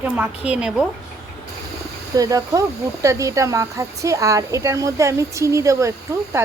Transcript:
মাখিয়ে নেব। তো দেখো গুড়টা দিয়ে এটা মাখাচ্ছি, আর এটার মধ্যে আমি চিনি দেবো একটু, তার।